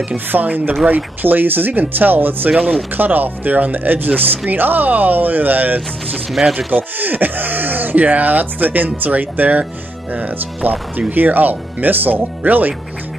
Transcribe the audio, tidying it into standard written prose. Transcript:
I can find the right place. As you can tell, it's like a little cutoff there on the edge of the screen. Oh, look at that. It's just magical. Yeah, that's the hint right there. Let's plop through here. Oh, missile. Really?